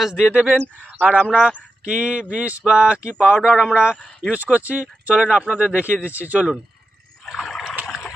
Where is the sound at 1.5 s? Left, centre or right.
Right.